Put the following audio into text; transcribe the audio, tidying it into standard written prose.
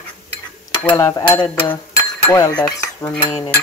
Well, I've added the oil that's remaining.